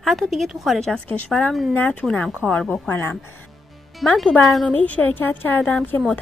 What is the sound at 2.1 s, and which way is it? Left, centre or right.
Speech, left.